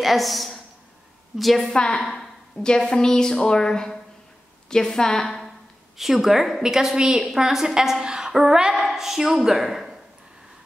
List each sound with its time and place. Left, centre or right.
0.0 s a woman's voice: centre
1.7 s a woman's voice: centre
5.9 s a woman's voice: centre